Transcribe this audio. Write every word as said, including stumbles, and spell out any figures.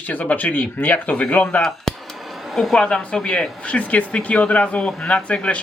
Zobaczyli, jak to wygląda. Układam sobie wszystkie styki od razu na cegle.